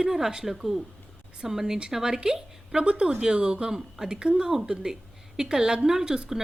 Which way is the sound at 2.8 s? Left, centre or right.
Right.